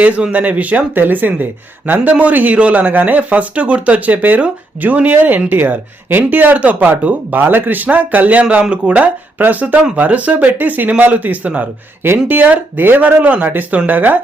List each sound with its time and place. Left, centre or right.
0.3 s speech: right
7.3 s speech: right
9.4 s speech: right